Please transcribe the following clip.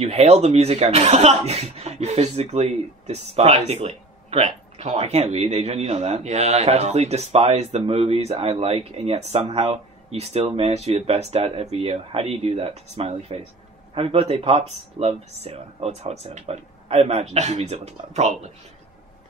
You hail the music I make. You physically despise... Practically. Grant, come on. I can't read, Adrian, you know that. Yeah, I know. Practically despise the movies I like, and yet somehow you still manage to be the best dad every year. How do you do that? Smiley face. Happy birthday, Pops. Love, Sarah. Oh, it's hard, Sarah, but I imagine she means it with love. Probably.